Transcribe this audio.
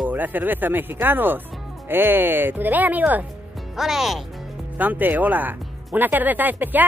La cerveza mexicanos. Tudo bem, amigos? Ole. Sante, hola. Una cerveza especial.